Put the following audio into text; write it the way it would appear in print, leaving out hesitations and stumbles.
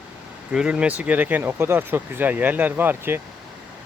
Görülmesi gereken o kadar çok güzel yerler var ki.